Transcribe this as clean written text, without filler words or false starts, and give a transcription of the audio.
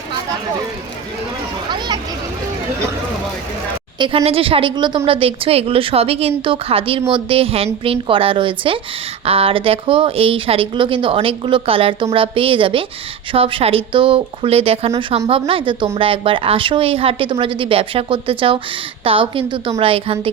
ভালো লাগছে কিন্তু। এখানে যে শাড়িগুলো তোমরা দেখছো এগুলো সবই কিন্তু খাদির মধ্যে হ্যান্ড প্রিন্ট করা রয়েছে। আর দেখো এই শাড়িগুলো কিন্তু অনেকগুলো কালার তোমরা পেয়ে যাবে। সব শাড়ি তো খুলে দেখানো সম্ভব নয়, তো তোমরা একবার আসো এই হাটে। তোমরা যদি ব্যবসা করতে চাও তাও কিন্তু তোমরা এখান থেকে।